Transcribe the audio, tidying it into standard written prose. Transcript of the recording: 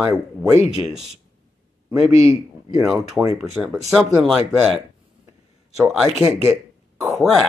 wages. Maybe, 20%, but something like that. So I can't get crap.